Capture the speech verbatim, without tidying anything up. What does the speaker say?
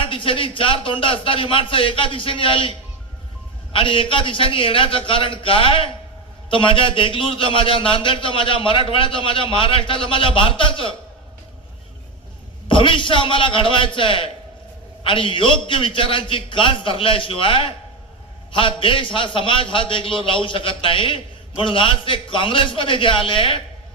दिशेने चार तोंड असणारी माणसं एका दिशेने आली आणि एका दिशेने येण्याचं कारण काय, तर माझ्या देगलूरचं, माझ्या नांदेडचं, माझ्या मराठवाड्याचं, माझ्या महाराष्ट्राचं, माझ्या भारताचं भविष्य आम्हाला घडवायचं आहे आणि योग्य विचारांची कास धरल्याशिवाय हा देश, हा समाज, हा देगलूर राहू शकत नाही. म्हणून आज ते काँग्रेसमध्ये जे आले.